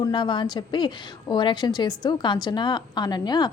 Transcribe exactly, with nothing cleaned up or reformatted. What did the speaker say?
ఉన్నావా అని చెప్పి ఓవర్ యాక్షన్ చేస్తూ కాంచన, అనన్య.